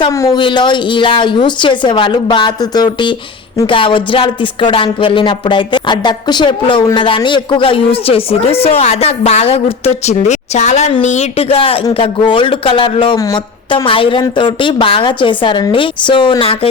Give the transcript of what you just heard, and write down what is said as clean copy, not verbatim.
మూవీలో ఇలా యూజ్ చేసేవాళ్ళు బాతు తోటి ఇంకా వజ్రాలు తీసుకోవడానికి వెళ్ళినప్పుడు అయితే ఆ డక్కు షేప్ లో ఉన్నదాన్ని ఎక్కువగా యూజ్ చేసిర్రు. సో అది నాకు బాగా గుర్తొచ్చింది. చాలా నీట్ గా ఇంకా గోల్డ్ కలర్ లో మొత్తం ఐరన్ తోటి బాగా చేశారండి. సో నాకైతే.